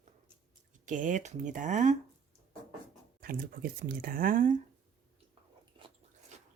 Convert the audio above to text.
있게 둡니다. 간을 보겠습니다.